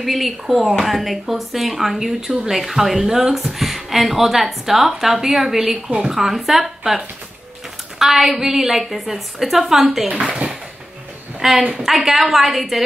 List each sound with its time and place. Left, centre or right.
0.0 s speech: centre
8.0 s speech: centre
10.3 s a sound: centre
11.3 s a woman's voice: centre